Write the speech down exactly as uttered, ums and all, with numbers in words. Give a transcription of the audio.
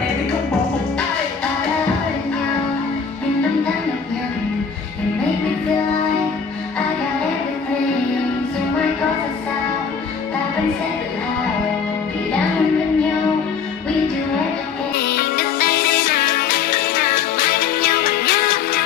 Thì không bỏ một ai. Ta đã ở bên nhau những năm tháng nhọc nhằn. You make me feel like I got everything. Dù mai có ra sao, ta vẫn sẽ tự hào vì đã luôn bên nhau. We do everything. Đưa tay đây nào, mãi bên nhau bạn nhé.